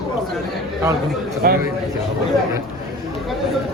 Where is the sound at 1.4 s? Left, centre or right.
Right.